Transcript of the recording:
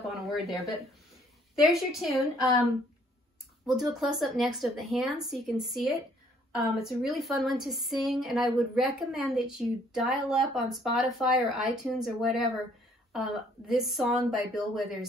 On a word there, but there's your tune. We'll do a close-up next of the hands so you can see it. It's a really fun one to sing, and I would recommend that you dial up on Spotify or iTunes or whatever this song by Bill Withers.